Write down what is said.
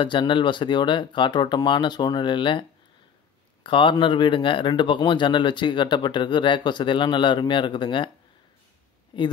ஜன்னல் வசதியோட காற்றோட்டமான சூழ்நிலையில் கார்னர் வீடுங்க. ரெண்டு பக்கமும் ஜன்னல் வச்சு கட்டப்பட்டிருக்கு. ரேக் வசதியெல்லாம் நல்லா அருமையாக இருக்குதுங்க. இது.